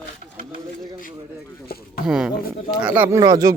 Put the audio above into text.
আর আপনারা যোগ।